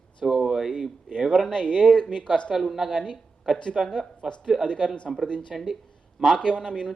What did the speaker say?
So ఈ ఎవరన్నా ఏ మీ కష్టాలు ఉన్నా కానీ ఖచ్చితంగా ఫస్ట్ అధికారులను సంప్రదించండి. మాకేమన్నా మీ నుంచి.